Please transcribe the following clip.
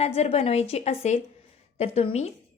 जर बनवायची असेल तर तुम्ही.